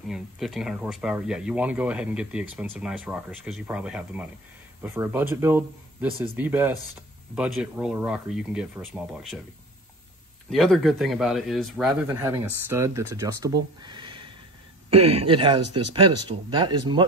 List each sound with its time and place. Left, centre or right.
0.1 s speech: centre
10.5 s speech: centre